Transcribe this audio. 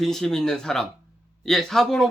근심 있는 사람. 예, 4번.